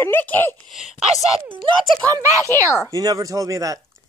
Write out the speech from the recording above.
Nikki! I said not to come back here! You never told me that.